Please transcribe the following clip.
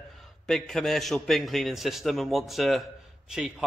big commercial bin cleaning system and wants a cheap,